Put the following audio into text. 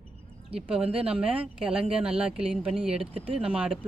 இப்போ வந்து நம்ம கிழங்க நல்லா க்ளீன் பண்ணி எடுத்துட்டு நம்ம அடுப்பில்.